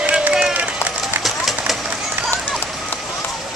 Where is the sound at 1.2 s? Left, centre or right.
Centre.